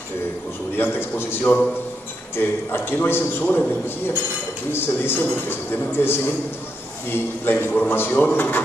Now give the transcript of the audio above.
Con su brillante exposición, que aquí no hay censura en el Vigía, aquí se dice lo que se tiene que decir y la información y el